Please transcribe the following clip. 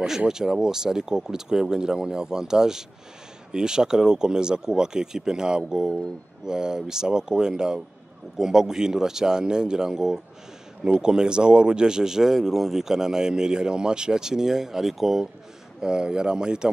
Bashobokera bose, ariko kuri twebwe ngira ngo ni avantage. Iyo ushaka rero gukomeza kubaka ekipe, ntabwo bisaba ko wenda ugomba guhindura cyane, ngira ngo ni ugukomereza aho wari ugejeje. Birumvikana na Emery hari mu match yakinnye, ariko yari amahitamo.